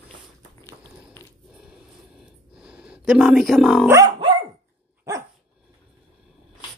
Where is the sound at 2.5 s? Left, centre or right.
Centre.